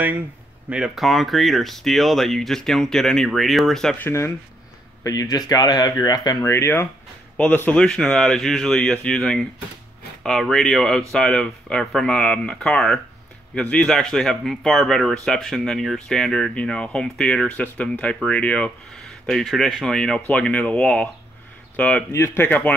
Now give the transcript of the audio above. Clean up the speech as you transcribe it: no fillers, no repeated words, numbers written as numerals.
Made of concrete or steel that you just don't get any radio reception in, but you just got to have your FM radio. Well, the solution to that is usually just using a radio outside of or from a car, because these actually have far better reception than your standard, home theater system type radio that you traditionally, plug into the wall. So you just pick up one